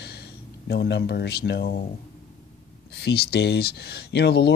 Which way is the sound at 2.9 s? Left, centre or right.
Left.